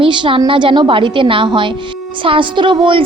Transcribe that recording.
আমিষ রান্না যেন বাড়িতে না হয়। শাস্ত্র বলছে।